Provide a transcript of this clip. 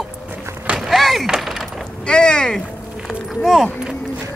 Hey! Hey! Mo!